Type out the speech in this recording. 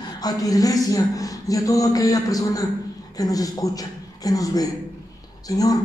A tu iglesia y a toda aquella persona que nos escucha, que nos ve. Señor,